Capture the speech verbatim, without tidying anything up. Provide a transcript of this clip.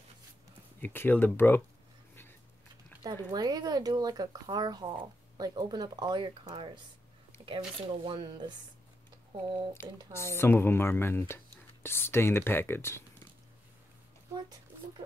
You killed it, bro. Daddy, when are you gonna do like a car haul? Like open up all your cars. Like every single one in this whole entire... Some of them are meant to stay in the package. What? Look at